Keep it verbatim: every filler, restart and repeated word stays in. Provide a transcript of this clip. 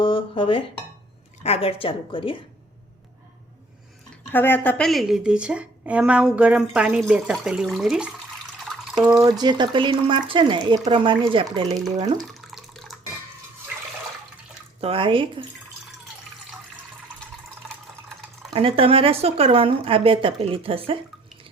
હવે આગળ ચાલુ કરીએ. હવે આ તપેલી લીધી છે, એમાં હું ગરમ પાણી બે તપેલી ઉમેરીશ. તો જે તપેલીનું માપ છે ને એ પ્રમાણે જ આપણે લઈ લેવાનું. તો આ એક, અને તમારે શું કરવાનું, આ બે તપેલી થશે.